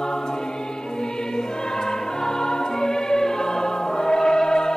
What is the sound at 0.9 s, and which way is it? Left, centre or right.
Music, left.